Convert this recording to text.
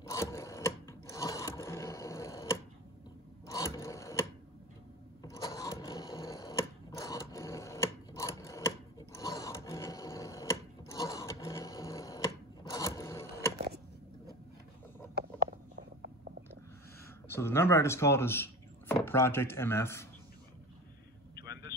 So the number I just called is for Project MF. To end this.